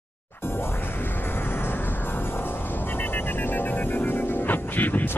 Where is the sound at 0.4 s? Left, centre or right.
Left.